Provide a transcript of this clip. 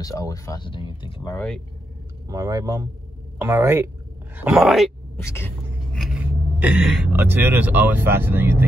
It's always faster than you think. Am I right? Am I right, Mom? Am I right? Am I right? Just kidding. A Toyota is always faster than you think.